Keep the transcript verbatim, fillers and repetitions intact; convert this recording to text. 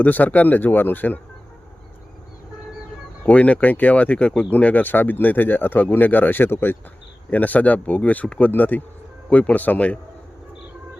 બધું સરકારને જોવાનું છે ને. કોઈને કંઈ કહેવાથી કંઈ કોઈ ગુનેગાર સાબિત નહીં થઈ જાય, અથવા ગુનેગાર હશે તો કંઈ એને સજા ભોગવે છૂટકો જ નથી કોઈ પણ સમયે.